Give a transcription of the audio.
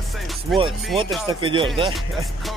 Смотришь, так идешь, да?